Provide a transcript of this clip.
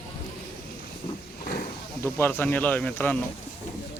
दुपारचा निलाव आहे मित्रांनो.